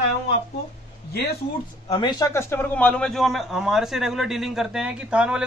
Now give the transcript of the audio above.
आया हूँ आपको। ये सूट्स हमेशा कस्टमर को मालूम है जो हमें हमारे से रेगुलर डीलिंग करते हैं कि थान वाले।